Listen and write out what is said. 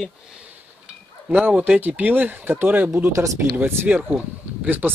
На вот эти пилы, которые будут распиливать. Сверху приспособлены.